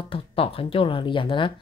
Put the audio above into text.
taug tom qhov ncauj los li yam ntawd na.